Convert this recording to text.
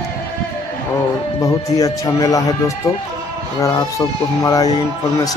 और बहुत ही अच्छा मेला है दोस्तों। अगर आप सबको हमारा ये इन्फॉर्मेशन।